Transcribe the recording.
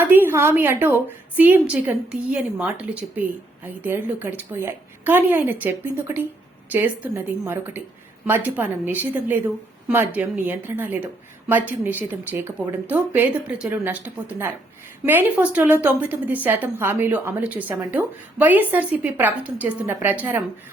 అది హామీ అంటూ సీఎం జగన్ తీయని మాటలు చెప్పి 5 ఏళ్లు గడిచిపోయాయి. కానీ ఆయన చెప్పిందొకటి, చేస్తున్నది మరొకటి. మద్యపానం నిషేధం లేదు, మద్యం నియంత్రణ లేదు. మద్యం నిషేధం చేయకపోవడంతో పేద ప్రజలు నష్టపోతున్నారు. మేనిఫెస్టోలో 99% హామీలు అమలు చేశామంటూ వైఎస్సార్సీపీ ప్రభుత్వం చేస్తున్న ప్రచారం.